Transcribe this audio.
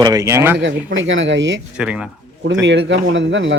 காய்ங்கண்ணா. விற்பனைக்கான காய். சரிங்கண்ணா. குடுமி எடுக்காமல் கொண்டு வந்தால் நல்லா.